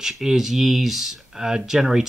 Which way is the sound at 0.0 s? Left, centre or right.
Centre.